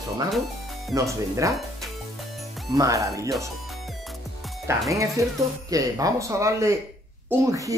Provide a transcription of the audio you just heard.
Estómago nos vendrá maravilloso. También es cierto que vamos a darle un giro.